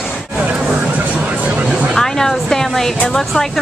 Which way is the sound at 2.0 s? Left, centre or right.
Centre.